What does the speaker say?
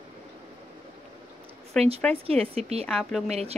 French fries की recipe आप लोग मेरे